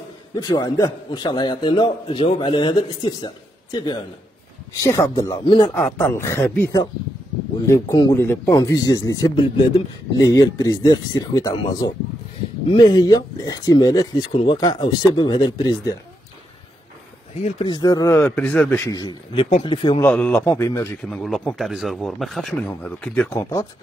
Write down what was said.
نمشيو عنده وان شاء الله يعطينا الجواب على هذا الاستفسار. تابعونا. الشيخ عبد الله، من الاعطال الخبيثة واللي نقول les pannes vicieuses اللي تهبل البنادم اللي هي ال prise d'air في ال circuit تاع المازوت. ما هي الاحتمالات اللي تكون واقع أو سبب هذا ال prise d'air؟ هي ال prise d'air باش يجي les pompes اللي فيهم la pompe immergée، كيما نقول la pompe تاع réservoir، ما نخافش منهم هذوك. كي دير contact.